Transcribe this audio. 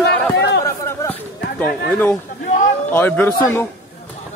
Ito, ano? Iverson, no?